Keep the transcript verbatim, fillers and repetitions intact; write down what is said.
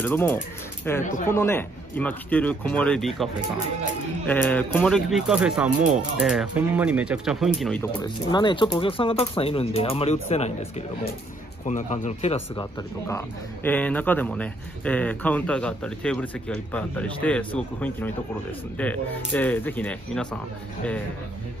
れども、えーと、このね、今来てる木漏れ日カフェさん、えー、木漏れ日カフェさんも、えー、ほんまにめちゃくちゃ雰囲気のいいところです。今ね、ちょっとお客さんがたくさんいるんで、あんまり映せないんですけれども、こんな感じのテラスがあったりとか、えー、中でもね、えー、カウンターがあったり、テーブル席がいっぱいあったりして、すごく雰囲気のいいところですんで、えー、ぜひね、皆さん、えー